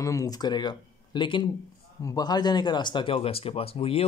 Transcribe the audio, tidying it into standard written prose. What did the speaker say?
में मूव करेगा, लेकिन बाहर जाने का रास्ता क्या होगा इसके पास? वो ये।